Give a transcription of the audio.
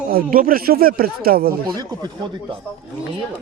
А добре, що ви представились. По віку підходить так. Зрозуміло?